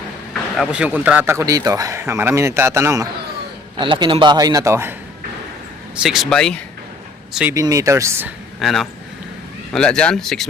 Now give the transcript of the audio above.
Tapos yung kontrata ko dito, marami nagtatanong, no? Ang laki ng bahay na to. 6 by 7 meters. Ano? Wala dyan, 6.